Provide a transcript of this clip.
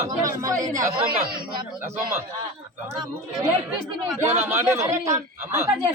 లక్ష్మమ్మ, లక్ష్మమ్మ. గెలిపిస్తే ఇగో నా మాట విను. అమ్మ. అంతా.